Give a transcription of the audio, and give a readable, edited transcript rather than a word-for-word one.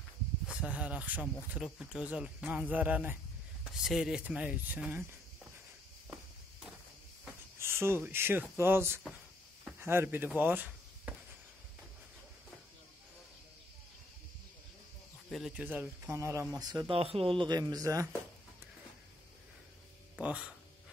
Səhər axşam oturub bu gözəl mənzərəni seyr etmək üçün. Su, işıq, qaz hər biri var. Bax, belə gözəl bir panoraması. Daxil olduq evimizə. Bax.